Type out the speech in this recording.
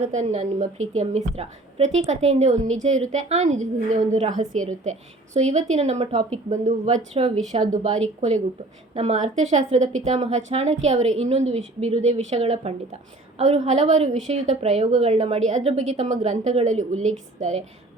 ನಾನು ನಿಮ್ಮ ಪ್ರೀತಿಯ ಮಿತ್ರ. ಪ್ರತಿ ಕಥೆಯಿಂದ ಒಂದು ನಿಜ ಇರುತ್ತೆ, ಆ ನಿಜದ ಹಿಂದೆ ಒಂದು ರಹಸ್ಯ ಇರುತ್ತೆ. ಸೊ ಇವತ್ತಿನ ನಮ್ಮ ಟಾಪಿಕ್ ಬಂದು ವಜ್ರ ವಿಷ ದುಬಾರಿ ಕೊಲೆಗುಟ್ಟು. ನಮ್ಮ ಅರ್ಥಶಾಸ್ತ್ರದ ಪಿತಾಮಹ ಚಾಣಕ್ಯ ಅವರ ಇನ್ನೊಂದು ಬಿರುದೇ ವಿಷಗಳ ಪಂಡಿತ. ಅವರು ಹಲವಾರು ವಿಷಯುತ ಪ್ರಯೋಗಗಳನ್ನ ಮಾಡಿ ಅದರ ಬಗ್ಗೆ ತಮ್ಮ ಗ್ರಂಥಗಳಲ್ಲಿ ಉಲ್ಲೇಖಿಸಿದ್ದಾರೆ.